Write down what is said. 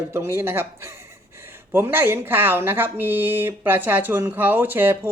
ตรงนี้นะครับ ผมได้เห็นข่าวนะครับ มีประชาชนเขาแชร์โพ